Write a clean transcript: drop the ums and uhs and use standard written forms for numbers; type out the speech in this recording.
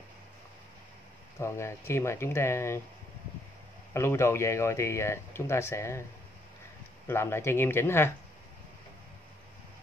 Còn khi mà chúng ta lui đồ về rồi thì chúng ta sẽ làm lại cho nghiêm chỉnh ha.